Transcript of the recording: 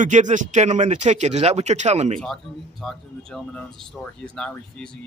Give this gentleman a ticket. Is that what you're telling me? Talking to the gentleman who owns the store, he is not refusing.